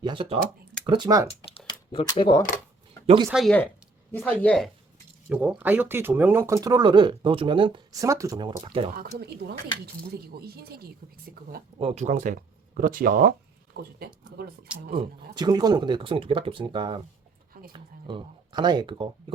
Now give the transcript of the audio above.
이해하셨죠? 네. 그렇지만 이걸 빼고 여기 사이에 이 사이에 요거 IoT 조명용 컨트롤러를 넣어주면은 스마트 조명으로 바뀌어요. 아, 그러면 이 노란색이 전구색이고 이 흰색이 그 백색 그거야? 주광색. 그렇지요. 꺼줄 때 그걸로 사용할 수 있는 거야? 지금 이거는 근데 극성이 두 개밖에 없으니까 한 개씩만 사용해서. 하나의 그거. 이거.